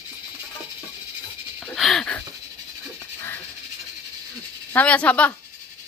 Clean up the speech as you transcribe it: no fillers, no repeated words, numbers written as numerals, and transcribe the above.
다미야, 잡아.